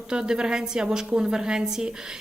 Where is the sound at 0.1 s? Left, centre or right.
Centre.